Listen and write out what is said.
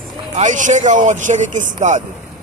Aí chega onde? Chega em que cidade?